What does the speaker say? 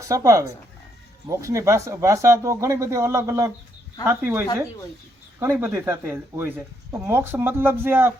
અપાવે. મોક્ષની ભાષા તો ઘણી બધી અલગ અલગ થતી હોય છે. થતી હોય છે. ઘણી બધી થતી હોય છે. તો મોક્ષ મતલબ જે આ.